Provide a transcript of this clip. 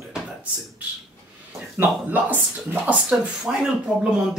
That's it. Now, last and final problem on